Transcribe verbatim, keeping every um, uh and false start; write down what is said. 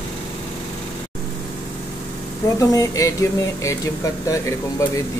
প্রথমে এটিএমে এটিএম কার্ডটা এরকমভাবে।